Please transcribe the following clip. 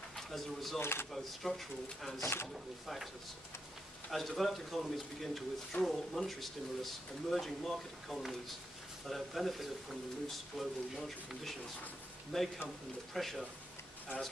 as a result of both structural and cyclical factors. As developed economies begin to withdraw monetary stimulus, emerging market economies that have benefited from the loose global monetary conditions may come under pressure as